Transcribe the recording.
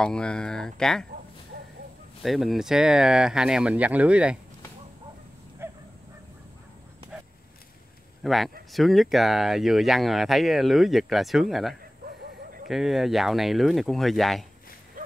Còn cá để mình sẽ hai anh em mình giăng lưới đây. Các bạn, sướng nhất là vừa giăng mà thấy lưới giật là sướng rồi đó. Cái dạo này lưới này cũng hơi dài.